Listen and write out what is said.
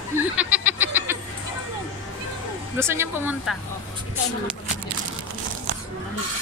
Gusto niyang pumunta. Ikaw naman.